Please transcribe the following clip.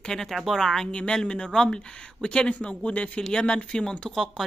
كانت عبارة عن جمال من الرمل، وكانت موجودة في اليمن في منطقة.